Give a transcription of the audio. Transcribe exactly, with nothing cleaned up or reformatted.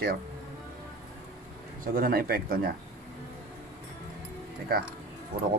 So, ganun ang epekto niya. Teka, puro ko.